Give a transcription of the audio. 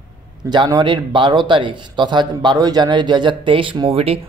জানুয়ারির 12 তারিখ তথা 12ই জানুয়ারি 2023 মুভিটি।